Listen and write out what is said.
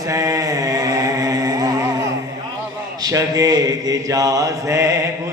हुसैन शहे हिजाज़ है।